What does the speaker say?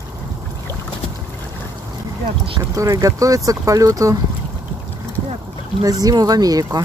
Которые готовятся к полету на зиму в Америку.